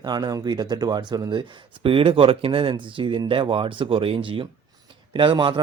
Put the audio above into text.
ആണ് നമുക്ക് 28 വാട്ട്സ് വരുന്നത്. സ്പീഡ് കുറയ്ക്കുന്നതിനനുസരിച്ച് ഇതിന്റെ വാട്ട്സ് കുറയുകയും ചെയ്യും. പിന്നെ അത് മാത്രം.